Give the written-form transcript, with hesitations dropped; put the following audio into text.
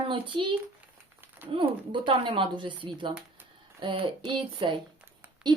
Темноті, ну, бо там нема дуже світла. І цей. І